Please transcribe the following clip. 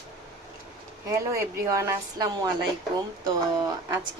Hello everyone, আসসালামু আলাইকুম। তো আজকে